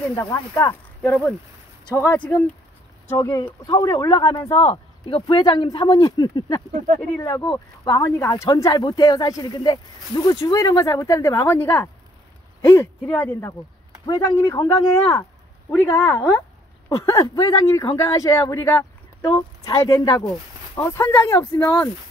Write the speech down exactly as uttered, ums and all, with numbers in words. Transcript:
된다고 하니까 여러분, 저가 지금 저기 서울에 올라가면서 이거 부회장님 사모님 드리려고 왕언니가, 전 잘 못해요 사실. 근데 누구 주고 이런 거 잘 못하는데 왕언니가 에이 드려야 된다고. 부회장님이 건강해야 우리가 어? 부회장님이 건강하셔야 우리가 또 잘 된다고. 어, 선장이 없으면.